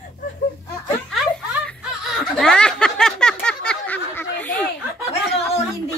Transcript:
Pwede. Well, oo, hindi.